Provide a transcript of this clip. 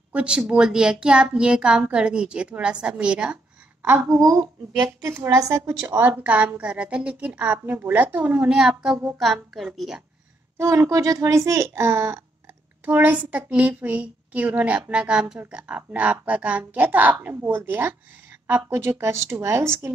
कुछ बोल दिया कि आप ये काम कर दीजिए थोड़ा सा मेरा। अब वो व्यक्ति थोड़ा सा कुछ और काम कर रहा था, लेकिन आपने बोला तो उन्होंने आपका वो काम कर दिया, तो उनको जो थोड़ी सी तकलीफ़ हुई कि उन्होंने अपना काम छोड़कर आपने आपका काम किया, तो आपने बोल दिया आपको जो कष्ट हुआ है उसके।